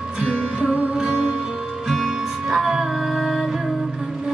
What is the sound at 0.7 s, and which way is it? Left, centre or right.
Music, right.